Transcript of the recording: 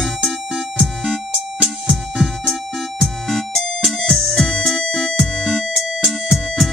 (no speech)